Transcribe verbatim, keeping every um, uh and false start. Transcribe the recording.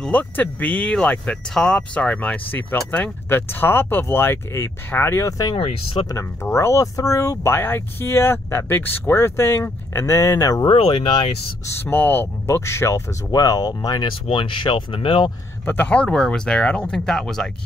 Looked to be like the top, sorry, my seatbelt thing, the top of like a patio thing where you slip an umbrella through by IKEA, that big square thing, and then a really nice small bookshelf as well, minus one shelf in the middle. But the hardware was there. I don't think that was IKEA.